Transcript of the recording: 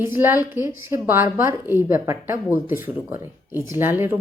ইজলালকে সে বারবার এই ব্যাপারটা বলতে শুরু করে। ইজলালেরও